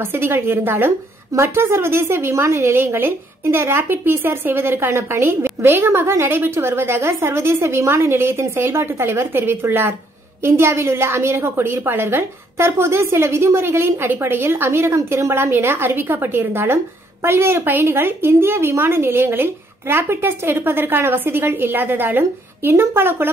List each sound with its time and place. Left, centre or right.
0.0 s a woman's voice: right